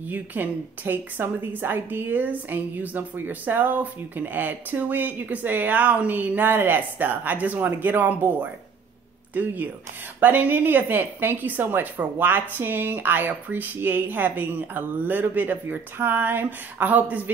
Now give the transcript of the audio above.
You can take some of these ideas and use them for yourself. You can add to it. You can say, I don't need none of that stuff. I just want to get on board. Do you? But in any event, thank you so much for watching. I appreciate having a little bit of your time. I hope this video